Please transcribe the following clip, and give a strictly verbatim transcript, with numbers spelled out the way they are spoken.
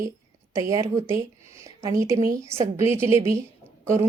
तयार होते. आणि इथे मी सगळी जिलेबी करून.